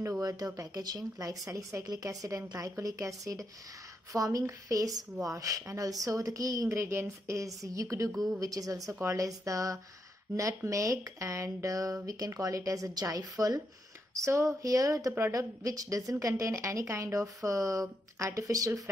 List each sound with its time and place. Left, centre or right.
0.2 s a woman's voice: right
14.2 s a woman's voice: right